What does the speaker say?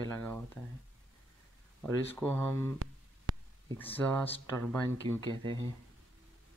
लगा होता है। और इसको हम एग्जॉस्ट टरबाइन क्यों कहते हैं?